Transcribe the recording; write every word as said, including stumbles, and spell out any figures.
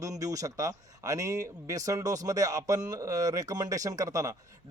देऊ शकता. आणि बेसल डोसमध्ये आपण रेकमेंडेशन करताना.